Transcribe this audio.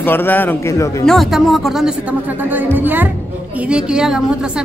¿Acordaron qué es lo que...? No, estamos acordando eso, estamos tratando de mediar y de que hagamos otra.